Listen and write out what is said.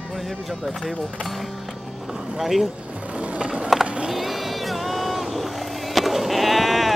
I want to hippie jump that table. Are you? Yeah.